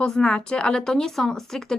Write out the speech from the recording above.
Poznacie, ale to nie są stricte.